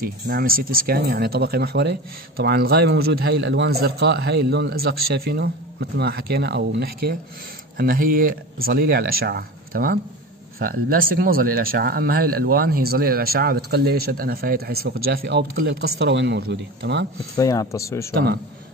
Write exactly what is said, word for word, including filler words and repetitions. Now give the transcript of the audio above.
نعمل CT scan يعني طبقي محوري. طبعا الغاية موجود هاي الألوان الزرقاء، هاي اللون الأزرق اللي شايفينه مثل ما حكينا أو بنحكي انها هي ظليله على الأشعة، تمام؟ فالبلاستيك مو ظليل الأشعة، اما هاي الألوان هي ظليله الأشعة، بتقلي شد أنا فايت الحيز فوق الجافي أو بتقلي القسطرة وين موجودة، تمام؟ بتبين على التصوير شو. تمام.